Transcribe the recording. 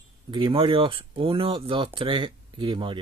Grimorios 1, 2, 3 Grimorios.